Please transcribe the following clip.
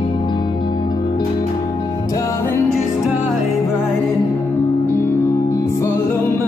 Darling, just dive right in. Follow my